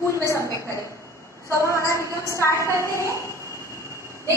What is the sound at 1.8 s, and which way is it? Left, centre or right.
A woman's voice, left.